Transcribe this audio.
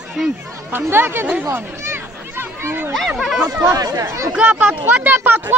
Кимде экен телефон? Подход. Ука, подход, подход.